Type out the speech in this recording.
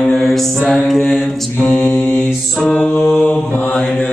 Second, mi, sol minor.